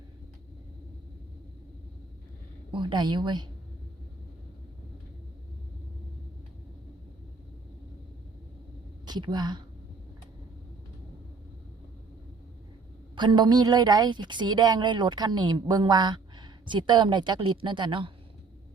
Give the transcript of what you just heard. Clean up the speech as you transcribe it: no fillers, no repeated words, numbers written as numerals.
โอ้ ได้อยู่เว้ย คิดว่า เพิ่นบ่มีเลยได้ สีแดงเลยรถคันนี้ เบิ่งว่าสิเติมได้จักลิตรเนาะจ้ะเนาะ